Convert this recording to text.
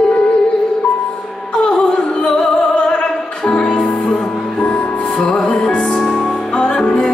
Oh Lord, I'm grateful for this ordinary.